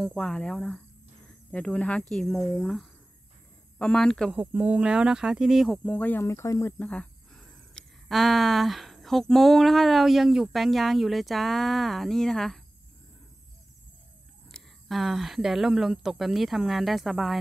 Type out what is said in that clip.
กว่าแล้วนะ เดี๋ยวดูนะคะ กี่โมงนะ ประมาณเกือบ6 โมงแล้วนะคะ ที่นี่6 โมงก็ยังไม่ค่อยมืดนะคะ 6 โมงนะคะ เรายังอยู่แปลงยางอยู่เลยจ้า นี่นะคะ แดดร่มลมตกแบบนี้ทำงานได้สบาย